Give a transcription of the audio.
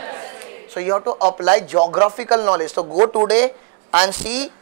So you have to apply geographical knowledge. So go today and see.